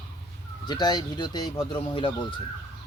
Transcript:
যেটা এই ভিডিওতে এই ভদ্রমহিলা বলছেন।